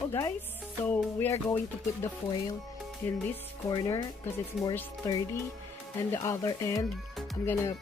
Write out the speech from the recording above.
Guys, so we are going to put the foil in this corner because it's more sturdy, and the other end I'm gonna